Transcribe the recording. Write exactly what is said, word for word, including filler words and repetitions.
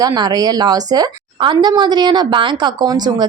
தான் நிறைய லாஸு. அந்த மாதிரியான பேங்க் அக்கௌண்ட்ஸ் உங்கள்.